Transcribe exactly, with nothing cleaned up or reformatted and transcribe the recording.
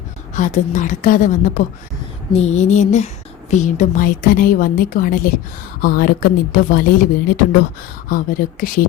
അത് നടക്കാതെ വന്നപ്പോൾ നീ ഇനി എന്നെ വീണ്ടും മയക്കാനായി വന്നേക്കുവാണല്ലേ? ആരൊക്കെ നിന്റെ വലയിൽ വീണിട്ടുണ്ടോ അവരൊക്കെ.